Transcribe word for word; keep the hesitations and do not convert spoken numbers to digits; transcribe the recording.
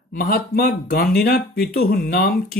महात्मा गांधिना पितुः नाम।